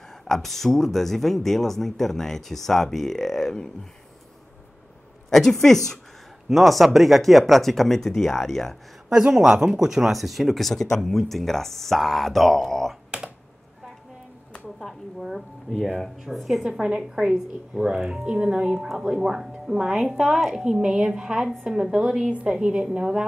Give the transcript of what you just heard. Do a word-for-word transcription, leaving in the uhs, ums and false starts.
Absurdas e vendê-las na internet, sabe? É... É difícil. Nossa briga aqui é praticamente diária. Mas vamos lá, vamos continuar assistindo, que isso aqui tá muito engraçado. Back then, people thought you were Yeah. schizophrenic crazy, Right. even though you probably weren't. My thought, he may have had some abilities that he didn't know about.